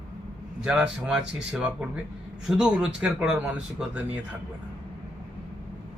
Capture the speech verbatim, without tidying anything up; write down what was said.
যারা সমাজকে সেবা করবে, শুধু রোজগার করার মানসিকতা নিয়ে থাকবে না।